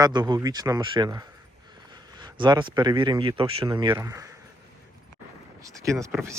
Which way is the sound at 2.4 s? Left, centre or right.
Centre.